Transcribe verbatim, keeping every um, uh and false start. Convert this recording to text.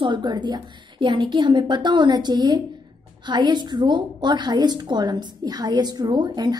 Solve कर दिया। यानी कि हमें पता होना चाहिए हाईएस्ट रो और highest columns, highest row and।